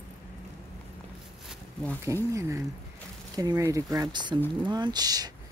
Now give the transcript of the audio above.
Walking, and I'm getting ready to grab some lunch.